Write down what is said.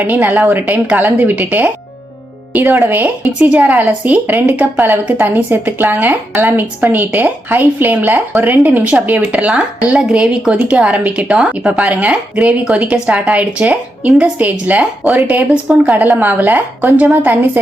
பண்ணி நல்லா ஒரு டைம் கலந்து விட்டுட்டு இதோடவே மிக்சி ஜார் அலசி 2 கப் அளவுக்கு தண்ணி சேர்த்துக்கலாங்க. நல்லா மிக்ஸ் பண்ணிட்டு ஹை ஃப்ளேம்ல ஒரு 2 நிமிஷம் அப்படியே விட்டுறலாம். நல்லா கிரேவி கொதிக்க ஆரம்பிக்கட்டும். இப்ப பாருங்க, கிரேவி கொதிக்க ஸ்டார்ட் ஆயிடுச்சு. இந்த ஸ்டேஜ்ல 1 டேபிள் ஸ்பூன் கடலை மாவுல கொஞ்சமா தண்ணி.